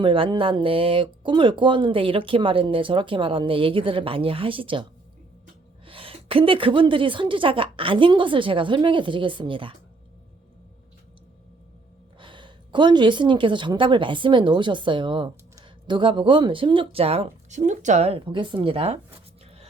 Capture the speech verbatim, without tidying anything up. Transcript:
만났네, 꿈을 꾸었는데 이렇게 말했네, 저렇게 말했네 얘기들을 많이 하시죠. 근데 그분들이 선지자가 아닌 것을 제가 설명해 드리겠습니다. 구원주 예수님께서 정답을 말씀해 놓으셨어요. 누가복음 십육 장 십육 절 보겠습니다.